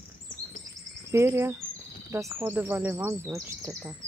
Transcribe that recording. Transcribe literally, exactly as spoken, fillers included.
Перерасходовали вам, значит, это.